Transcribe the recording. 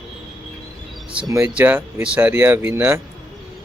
સમજ્યા વિચાર્યા વિના.